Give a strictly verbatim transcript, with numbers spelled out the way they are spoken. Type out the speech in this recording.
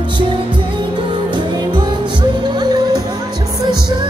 绝对不会忘记，就算。